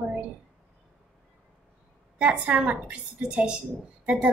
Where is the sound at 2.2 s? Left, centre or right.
Centre.